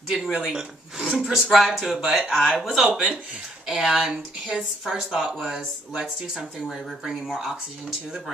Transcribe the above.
Didn't really prescribe to it, but I was open. And his first thought was, let's do something where we're bringing more oxygen to the brain.